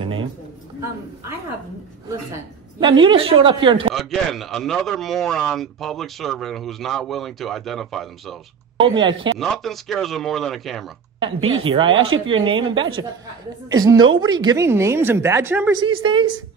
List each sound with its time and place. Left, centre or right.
0.0 s a sound: centre
2.8 s speech: centre
3.9 s speech: centre
8.7 s speech: centre
9.4 s speech: centre
11.1 s speech: centre
11.9 s speech: right
12.3 s speech: centre